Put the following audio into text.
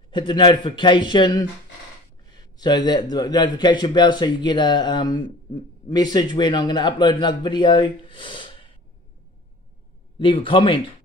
Hit the notification, so that the notification bell, so you get a message when I'm going to upload another video. Leave a comment.